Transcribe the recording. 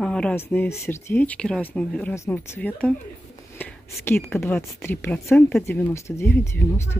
Разные сердечки, разного цвета. Скидка 23%, 99,99.